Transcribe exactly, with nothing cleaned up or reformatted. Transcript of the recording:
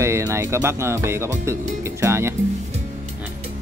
Này các bác về các bác tự kiểm tra nhé.